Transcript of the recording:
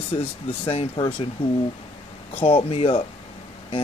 This is the same person who called me up.